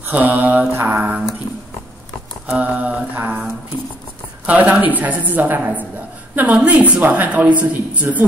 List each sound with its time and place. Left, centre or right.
0.1 s a woman's voice: right
2.5 s mantra: centre
4.5 s a woman's voice: centre